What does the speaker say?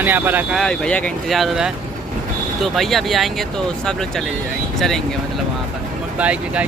यहाँ पर रखा है, भैया का इंतजार हो रहा है, तो भैया भी आएंगे तो सब लोग चले जाएंगे, चलेंगे मतलब वहाँ पर। बाइक।